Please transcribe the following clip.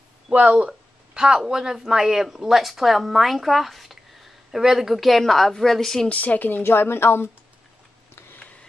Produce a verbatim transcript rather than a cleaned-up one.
Well, part one of my um, Let's Play on Minecraft, a really good game that I've really seemed to take an enjoyment on.